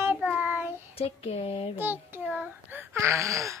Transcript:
Bye bye. Take care. Take care.